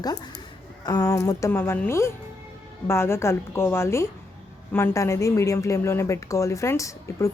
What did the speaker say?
మొత్తం అవన్నీ బాగా కలుపుకోవాలి. మంట అనేది మీడియం ఫ్లేమ్లోనే పెట్టుకోవాలి ఫ్రెండ్స్. ఇప్పుడు.